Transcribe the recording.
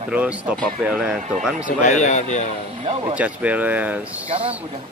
Terus top up balance tuh kan mesti bayar ya. Bayar ya. Recharge balance. Sekarang udah.